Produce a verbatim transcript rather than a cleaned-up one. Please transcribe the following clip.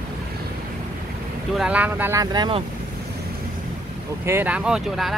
ចូលដាក់ឡានដាក់ឡានទៅនេះមកអូខេដាមអូចូលដាក់។